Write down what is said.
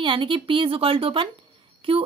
यानी कि P is equal to upon Q।